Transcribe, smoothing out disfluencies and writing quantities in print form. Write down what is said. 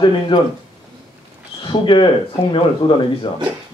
민전 수개의 성명을 쏟아내기 시작합니다.